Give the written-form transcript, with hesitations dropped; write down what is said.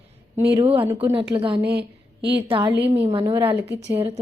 మీరు అనుకున్నట్లుగానే ఈ తాళి మీ మనవరాలికి చేరుతుంది.